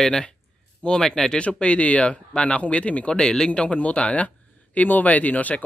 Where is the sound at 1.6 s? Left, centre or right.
Left.